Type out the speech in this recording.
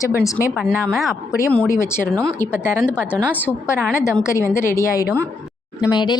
டிஸ்டர்பன்ஸுமே பண்ணாமல் அப்படியே மூடி வச்சிடணும். இப்போ திறந்து பார்த்தோன்னா சூப்பரான தம்கரி வந்து ரெடி ஆகிடும். நம்ம இடையில.